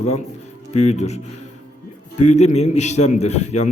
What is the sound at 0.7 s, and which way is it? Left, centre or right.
Speech, left.